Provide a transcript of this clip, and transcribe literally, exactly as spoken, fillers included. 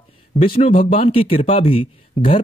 विष्णु भगवान की कृपा भी घर।